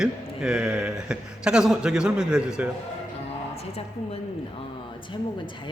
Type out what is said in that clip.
예. 잠깐 저기 설명 좀 해주세요. 제 작품은 제목은.